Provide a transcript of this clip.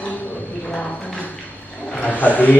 Khat i.